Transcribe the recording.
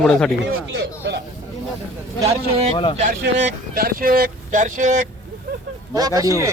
साठी. 401, 401, 401, 401. हो, कशी आहे?